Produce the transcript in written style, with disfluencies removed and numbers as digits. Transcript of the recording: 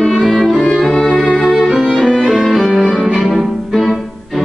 (no speech)